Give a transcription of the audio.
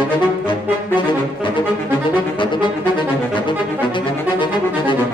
(no speech)